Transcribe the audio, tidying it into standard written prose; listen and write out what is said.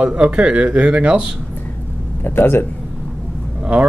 Okay, anything else? That does it. All